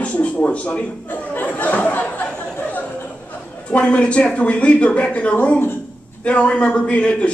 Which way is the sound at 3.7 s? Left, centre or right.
Left.